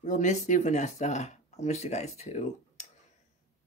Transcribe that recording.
We'll miss you, Vanessa. I'll miss you guys too.